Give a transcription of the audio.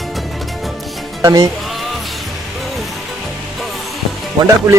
Wonderful.